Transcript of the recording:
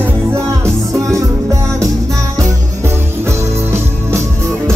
As I swam that night.